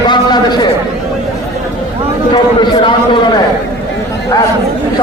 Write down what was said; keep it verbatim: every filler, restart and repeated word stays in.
বাংলাদেশে চব্বিশের আন্দোলনে এক।